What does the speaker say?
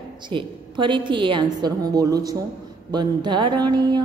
છે. ફરીથી એ આન્સર હું બોલું છું. બંધારણીય.